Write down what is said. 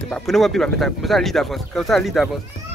Prenez votre Bible, commencez à lire d'avance. Commencez à lire d'avance.